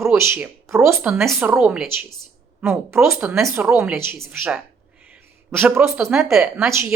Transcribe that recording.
Гроші, просто не соромлячись. Ну, просто не соромлячись вже. Вже просто, знаєте, наче.